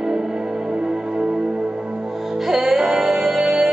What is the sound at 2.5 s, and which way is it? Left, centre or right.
Music, centre.